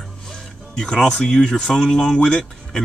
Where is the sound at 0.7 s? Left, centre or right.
Centre.